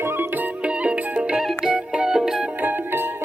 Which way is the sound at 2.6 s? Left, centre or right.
Right.